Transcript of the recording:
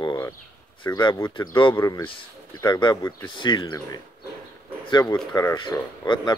Вот. Всегда будьте добрыми, и тогда будьте сильными. Все будет хорошо. Вот на.